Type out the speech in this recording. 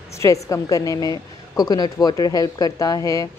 Stress कम करने में coconut water help करता है।